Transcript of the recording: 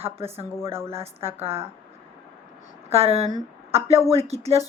हा प्रसंग ओढावला असता का? कारण आपल्या ओळखीतल्या.